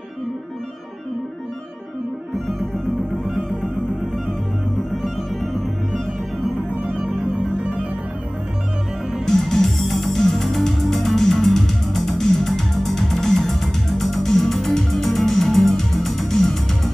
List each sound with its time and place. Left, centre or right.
4.9 s music: centre
7.0 s music: right
9.2 s music: centre